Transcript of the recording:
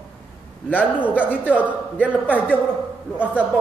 Lalu kat kita tu, dia lepas jauh dah. Lu rasa bau.